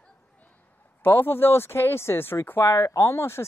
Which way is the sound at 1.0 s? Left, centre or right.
Left.